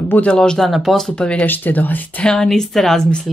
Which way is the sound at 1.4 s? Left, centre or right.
Left.